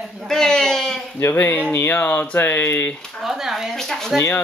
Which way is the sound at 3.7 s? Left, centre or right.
Centre.